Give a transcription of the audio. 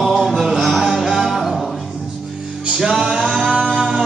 On the lighthouse, shine.